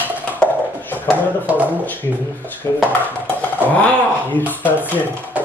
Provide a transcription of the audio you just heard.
Şu kamerada fazlalık çıkıyor. Bunu çıkarıyorum. Aa! Eyüp süpersin.